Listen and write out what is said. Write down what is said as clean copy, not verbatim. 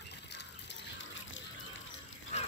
(no speech)